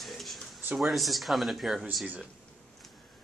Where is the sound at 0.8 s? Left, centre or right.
Centre.